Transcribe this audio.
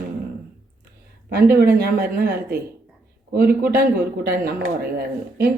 പണ്ട് ഇവിടെ ഞാൻ വരുന്ന കാലത്തേ കോരിക്കൂട്ടാൻ കോരിക്കൂട്ടാൻ നമ്മ പറയുമായിരുന്നു.